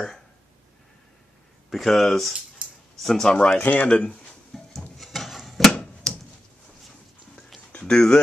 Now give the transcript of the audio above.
Because since I'm right-handed, to do